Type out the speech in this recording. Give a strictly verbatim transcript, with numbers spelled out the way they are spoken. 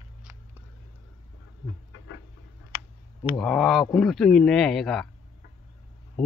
우와, 공격성 있네, 얘가.